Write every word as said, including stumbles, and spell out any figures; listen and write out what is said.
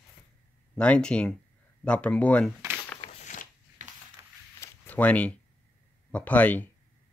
nineteen ដប់ប្រាំបួន twenty ម្ភៃ។